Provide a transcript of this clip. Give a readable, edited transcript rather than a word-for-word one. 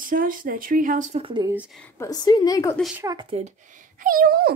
Searched their treehouse for clues, but soon they got distracted. Hey, look!